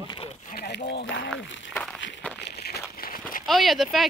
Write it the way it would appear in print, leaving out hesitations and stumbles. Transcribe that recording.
I gotta go, guys. Oh yeah, the fact.